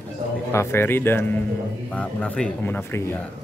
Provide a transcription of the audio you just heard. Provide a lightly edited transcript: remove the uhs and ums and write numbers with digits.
Pak Ferry dan Pak Munafri. Pak Munafri. Ya.